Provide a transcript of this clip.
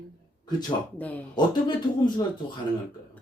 그쵸? 네. 어떤 게 토금수가 더 가능할까요?